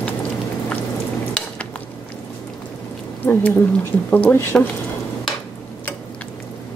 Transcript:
Наверное, можно побольше.